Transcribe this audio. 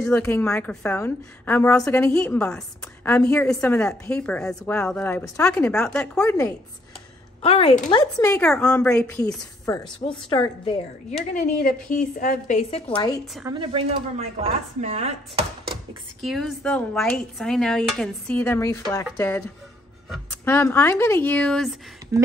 Looking microphone. We're also going to heat emboss. Here is some of that paper as well that I was talking about that coordinates. All right, let's make our ombre piece first. We'll start there. You're going to need a piece of basic white. I'm going to bring over my glass mat. Excuse the lights. I know you can see them reflected. I'm going to use